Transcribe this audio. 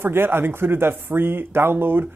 Forget, I've included that free download